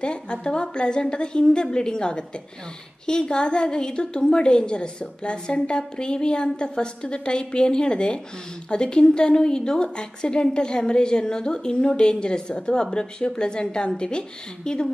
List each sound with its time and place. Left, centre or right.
0.0 s a woman's voice: left